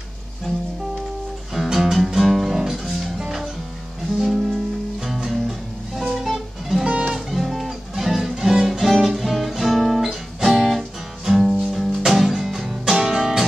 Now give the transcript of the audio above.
(no speech)